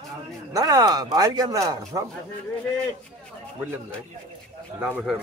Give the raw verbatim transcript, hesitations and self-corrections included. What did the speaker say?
না না বাইরে কেন না, সব বললাম যাই দাম।